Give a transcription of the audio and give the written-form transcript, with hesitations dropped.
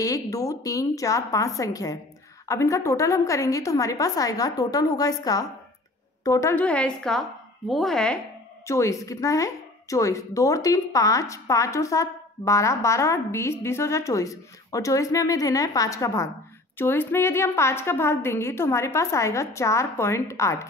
1 2 3 4 5 संख्या है। अब इनका टोटल हम करेंगे तो हमारे पास आएगा, टोटल होगा इसका, टोटल जो है इसका वो है 24। कितना है? 24। 2 और 3 5, 5 और 7 12, 12 और 8 20, 20 और 4 24। और 24 में हमें देना है 5 का भाग। 24 में यदि हम 5 का भाग देंगे तो हमारे पास आएगा 4.8।